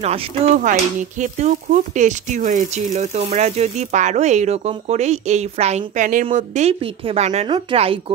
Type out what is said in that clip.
নষ্টও হয়নি, খেতেও খুব টেস্টি হয়েছিল। তোমরা যদি পারো এইরকম করেই এই ফ্রাইং প্যানের মধ্যেই পিঠে বানানো ট্রাই করো।